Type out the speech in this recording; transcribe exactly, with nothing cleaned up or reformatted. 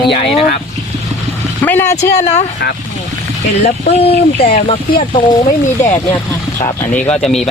ใหญ่นะครับ ไม่น่าเชื่อเนาะ ครับ เห็นแล้วปลื้มแต่มาเครียดตรงไม่มีแดดเนี่ยค่ะ ครับ อันนี้ก็จะมี